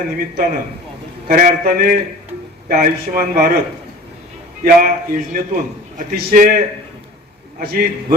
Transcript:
निमित्तानं खऱ्या अर्थाने त्या आयुष्यमान भारत या योजनेतून अतिशय अशी.